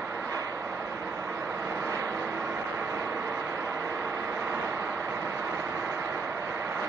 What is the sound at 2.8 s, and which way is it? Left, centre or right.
Vehicle, right.